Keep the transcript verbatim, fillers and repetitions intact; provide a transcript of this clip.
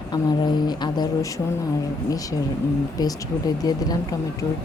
আমার ওই আদা রসুন আর ইসের পেস্টগুলো দিয়ে দিলাম, টমেটোর।